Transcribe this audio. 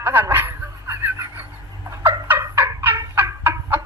ว่าซั่นว่า